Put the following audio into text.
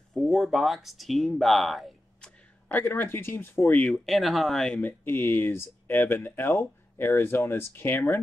4-box team buy. All right, going to run through teams for you. Anaheim is Evan L. Arizona's Cameron.